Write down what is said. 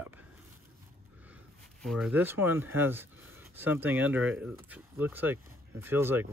Where this one has something under it, it looks like, it feels like